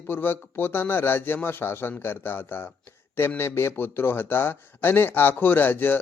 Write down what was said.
પૂર્વક પોતાના રાજ્યમાં શાસન કરતા હતા. તેમને બે પુત્રો હતા અને આખું રાજ્ય.